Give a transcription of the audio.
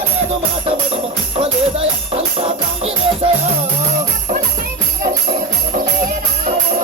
లేదు మాట మడిమ తిప్పలేదయా, అంతా కాంగ్రెసయా.